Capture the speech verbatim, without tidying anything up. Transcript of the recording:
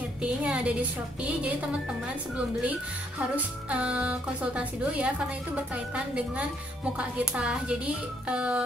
Yang ada di Shopee. Jadi teman-teman sebelum beli harus uh, konsultasi dulu ya, karena itu berkaitan dengan muka kita. Jadi uh,